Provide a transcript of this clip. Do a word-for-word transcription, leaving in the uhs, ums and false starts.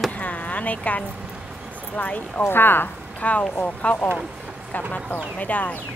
หาในการ สไลด์ออก ค่ะ เข้าออกเข้าออกกลับมาต่อไม่ได้